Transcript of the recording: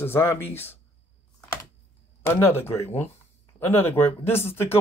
Zombies. Another great one. Another great one. This is the